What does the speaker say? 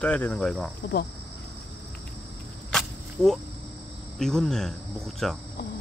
따야 되는 거야 이거. 봐봐. 우와, 익었네. 먹자.